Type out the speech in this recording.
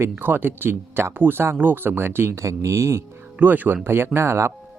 เป็นข้อเท็จจริงจากผู้สร้างโลกเสมือนจริงแห่งนี้ลั่วฉวนพยักหน้ารับ